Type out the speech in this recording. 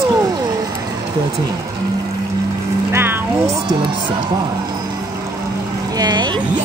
13. Now. You're still obsessed. 5. Yay.